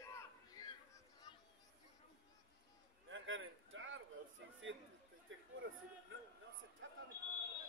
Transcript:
Me dan ganas de entrar, weón. Sí, te juro, si no se trata de.